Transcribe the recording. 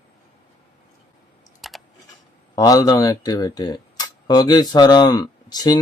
Haldong activity. Hogi sorom.